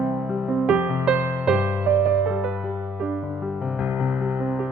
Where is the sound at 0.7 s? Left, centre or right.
Right.